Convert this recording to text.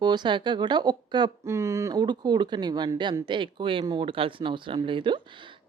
పోసాక కూడా ఒక్క ఉడుకు ఉడకనివ్వండి అంతే, ఎక్కువ ఏమి ఉడకాల్సిన అవసరం లేదు.